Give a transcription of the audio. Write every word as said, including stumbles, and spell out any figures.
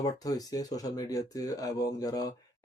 কথাবার্তা হয়েছে সোশ্যাল মিডিয়াতে এবং যারা।